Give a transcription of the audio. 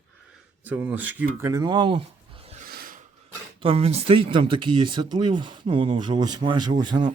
Це у нас шків коленвалу. Там він стоїть, там такий є отлив. Ну, воно вже ось майже ось воно.